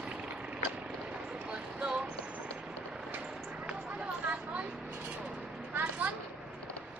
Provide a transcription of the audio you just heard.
Ano, hapon? Hapon?